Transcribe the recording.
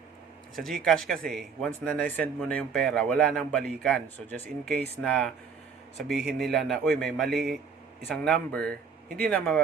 Sa GCash kasi, once na na-send mo na yung pera, wala nang balikan. So just in case na sabihin nila na, uy, may mali isang number, hindi na.